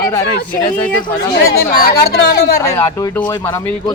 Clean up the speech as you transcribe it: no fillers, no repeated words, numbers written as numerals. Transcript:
అరే సీరియస్ అయితే సీరియస్ నేను మాట్లాడుతున్నాను మరి. అటు ఇటు పోయి మన మీదకి.